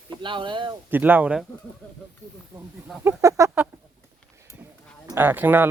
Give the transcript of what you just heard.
ติดเหล้าแล้ว ติดเหล้าแล้ว ข้างหน้า